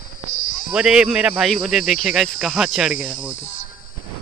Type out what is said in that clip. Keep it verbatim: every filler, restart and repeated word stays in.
वो दे मेरा भाई, वो दे देखेगा इस कहाँ चढ़ गया वो दे।